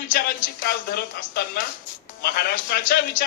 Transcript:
विचारांची कास धरत असताना महाराष्ट्राच्या विचार.